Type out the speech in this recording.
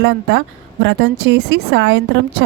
అంతా వ్రతం చేసి సాయంత్రం.